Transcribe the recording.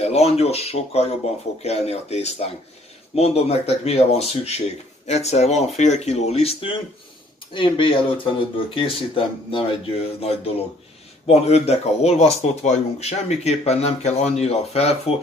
Langyos, sokkal jobban fog kelni a tésztánk. Mondom nektek, mire van szükség. Egyszer van fél kiló lisztünk, én BL55-ből készítem, nem egy nagy dolog. Van 5 deka olvasztott vajunk, semmiképpen nem kell annyira.